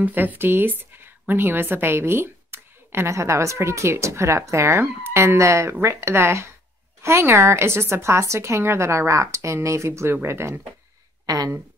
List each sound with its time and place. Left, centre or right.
0.0 s a woman's voice: right
11.2 s speech: right